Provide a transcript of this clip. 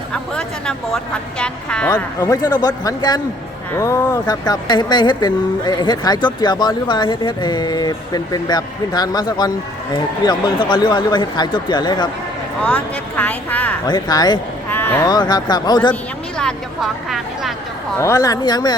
อำเภอชนบทขอนแก่นค่ะ อ๋ออำเภอชนบทขอนแก่นโอ้ครับครับแม่เฮ็ดเป็นเฮ็ดขายจบเจียบ่หรือว่าเฮ็ดเป็นแบบพื้นฐานมาซะก่อนพี่น้องเบิ่งซะก่อนหรือว่าเฮ็ดขายจบเจียเลยครับ อ๋อเฮ็ดขายค่ะ อ๋อเฮ็ดขาย ค่ะ อ๋อครับครับเอาเถอะ ตอนนี้ยังมีร้านเจ้าของค่ะมีร้านเจ้าของ อ๋อร้านนี้ยังแม่